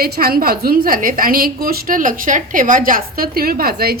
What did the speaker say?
ते छान भाजून झालेत. आणि एक गोष्ट लक्षात ठेवा, जास्त तीळ भाजायचे.